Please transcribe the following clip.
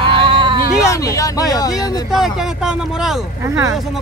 Díganme, vaya, díganme ustedes que han estado enamorados. Ajá. Eso no.